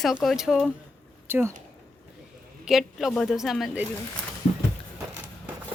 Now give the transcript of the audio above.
શકો છો, જો કેટલો બધો સામાન દઈ દીધો.